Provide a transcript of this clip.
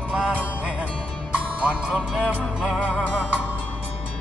Might have been, one will never learn.